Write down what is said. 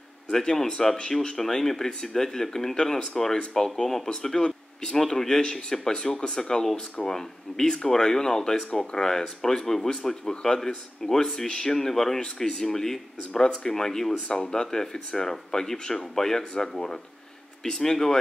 Затем он сообщил, что на имя председателя Коминтерновского райисполкома поступило письмо трудящихся поселка Соколовского, Бийского района Алтайского края с просьбой выслать в их адрес горсть священной воронежской земли с братской могилы солдат и офицеров, погибших в боях за город. В письме говорится: